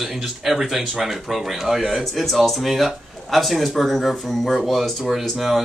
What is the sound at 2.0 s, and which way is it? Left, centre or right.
Speech, centre.